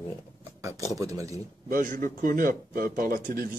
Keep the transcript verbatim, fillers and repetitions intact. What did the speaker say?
À propos de Maldini? Ben, je le connais à- par la télévision.